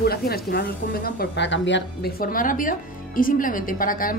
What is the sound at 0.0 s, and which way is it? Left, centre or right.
A woman's voice, left.